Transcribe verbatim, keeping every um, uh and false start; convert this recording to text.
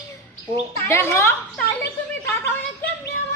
ও। দেখো। তাইলে তুমি দাদা হয়ে কেমনে?